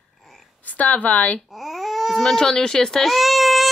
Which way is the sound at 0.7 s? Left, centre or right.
Left.